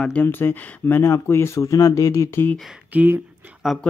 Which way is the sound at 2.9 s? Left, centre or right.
Right.